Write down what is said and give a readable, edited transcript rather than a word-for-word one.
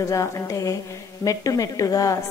అంటే మెట్టు మెట్టుగా.